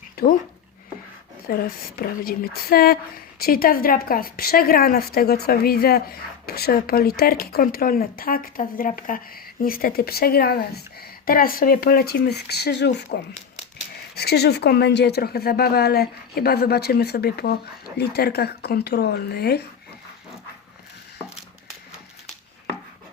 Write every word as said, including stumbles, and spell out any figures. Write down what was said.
Tu. Zaraz sprawdzimy C. Czyli ta zdrapka jest przegrana z tego, co widzę. Proszę po literki kontrolne. Tak, ta zdrapka niestety przegrana jest. Teraz sobie polecimy z krzyżówką. Z krzyżówką będzie trochę zabawa, ale chyba zobaczymy sobie po literkach kontrolnych.